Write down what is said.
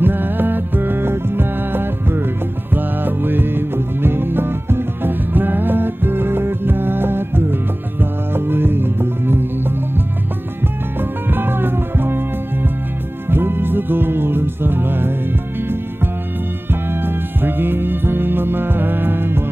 Night bird, night bird, fly away with me. Night bird, night bird, fly away with me. Comes the golden sunlight streaking through my mind.